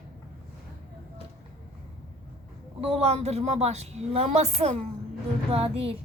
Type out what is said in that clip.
Dolandırma başlamasın. Dur, daha değil.